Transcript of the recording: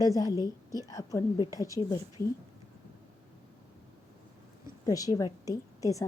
झाले की आपण बिटाची बर्फी कशी वाटते ते सांगा.